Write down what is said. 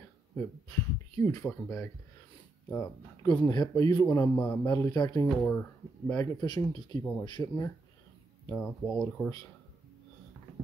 Huge fucking bag. Goes in the hip. I use it when I'm metal detecting or magnet fishing. Just keep all my shit in there. Wallet, of course.